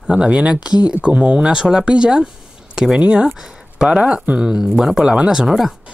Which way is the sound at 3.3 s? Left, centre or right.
Centre.